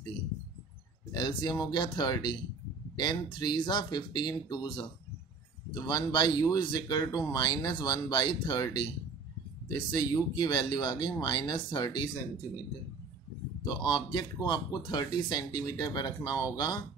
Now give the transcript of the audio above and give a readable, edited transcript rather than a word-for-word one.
LCM हो गया 30, 10 3 ज़ा 15 2 ज़ा, तो 1 by u is equal to -1 by 30। तो इससे u की वैल्यू आ गई -30 सेंटीमीटर। तो ऑब्जेक्ट को आपको 30 सेंटीमीटर पर रखना होगा।